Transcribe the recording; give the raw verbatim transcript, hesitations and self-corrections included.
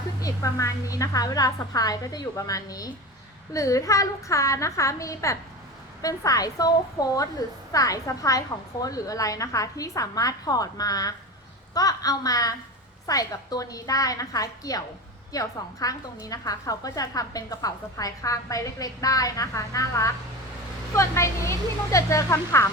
ขึ้นอีกประมาณนี้นะคะ เวลาสะพายก็จะอยู่ประมาณนี้ หรือถ้าลูกค้านะคะมีแบบ เป็นสายโซ่โค้ทหรือสายสะพายของโค้ทหรืออะไรนะคะ ที่สามารถถอดมา ก็เอามาใส่กับตัวนี้ได้นะคะ เกี่ยวเกี่ยวสองข้างตรงนี้นะคะ เขาก็จะทำเป็นกระเป๋าสะพายข้างใบเล็ก ๆ ได้นะคะ น่ารัก ส่วนใบนี้ที่นุ่นจะเจอคำถาม